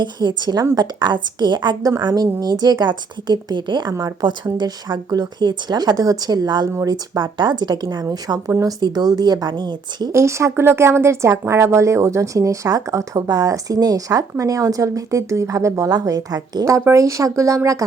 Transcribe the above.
খেয়েছিলাম, বাট আজকে একদম আমি নিজে গাছ থেকে পেরে আমার পছন্দের শাকগুলো খেয়েছিলাম। সাথে হচ্ছে লাল মরিচ বাটা, যেটা কিনা আমি সম্পূর্ণ সিদল দিয়ে বানিয়েছি। এই শাকগুলোকে আমাদের চাকমারা বলে ওজন সিনে শাক অথবা সিনে শাক, মানে অঞ্চলভেদে দুইভাবে বলা হয়ে থাকে। তারপর এই শাকগুলো আমরা